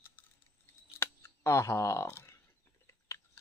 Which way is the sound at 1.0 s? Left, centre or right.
Left.